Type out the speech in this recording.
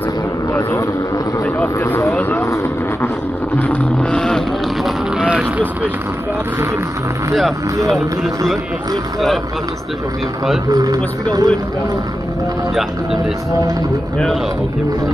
Oder so. Bin ich auch wieder zu Hause. Ich muss mich verabschieden. Ja, war eine gute Tour. Auf jeden Fall. Ja, war lustig auf jeden Fall. Muss wiederholt werden. Ja, demnächst. Ja. Genau, auf jeden Fall.